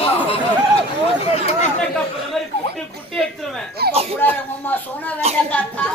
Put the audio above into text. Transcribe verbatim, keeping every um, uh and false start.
என்ன கப்புற மாதிரி புட்டு புட்டு எடுத்துருவேன். ரொம்ப கூடாது உங்க அம்மா சொன்ன வேண்டாம்.